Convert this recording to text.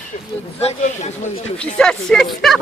56.